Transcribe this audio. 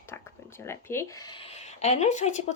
Tak będzie lepiej. No i słuchajcie,